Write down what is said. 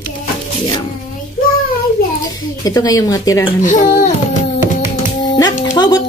Yeah. Ito nga yung mga tira namin kanina. Nak, hugot.